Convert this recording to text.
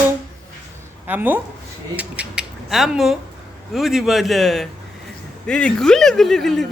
আম্মু, আম্মু, উদি বলে গুলো গুলো গুলো।